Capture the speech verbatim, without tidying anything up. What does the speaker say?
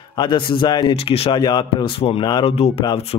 A da se zajednički šalje apel svom narodu u pravcu.